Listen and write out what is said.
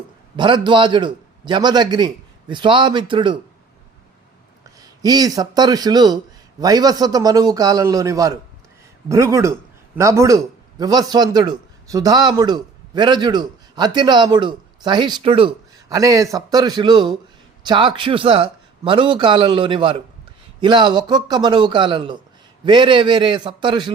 భరద్వాజుడు, జమదగ్ని, విశ్వామిత్రుడు. ఈ సప్తఋషులు వైవస్వత మనువు కాలంలోని వారు. భృగుడు, నభుడు, వివస్వంతుడు, సుధాముడు, విరజుడు, అతినాముడు, సహిష్ఠుడు అనే సప్తఋషులు చాక్షుష మనువు కాలంలోని వారు. ఇలా ఒక్కొక్క మనువు కాలంలో వేరే వేరే సప్తఋషులు.